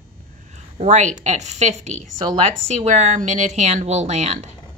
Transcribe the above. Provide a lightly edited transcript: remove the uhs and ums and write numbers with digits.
Right, at 50. So let's see where our minute hand will land.